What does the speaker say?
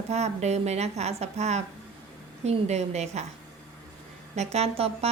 ภาพเดิมเลยนะคะ สภาพ หิ้งเดิมเลยค่ะ รายการต่อไป